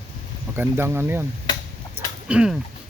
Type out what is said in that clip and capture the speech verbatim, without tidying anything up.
Magandang ano yan.